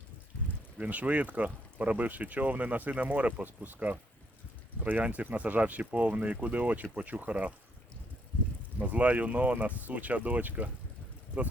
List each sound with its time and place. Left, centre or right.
0.8 s speech: right
4.8 s speech: right
8.8 s speech: right